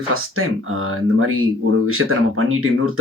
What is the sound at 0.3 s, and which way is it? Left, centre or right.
Speech, right.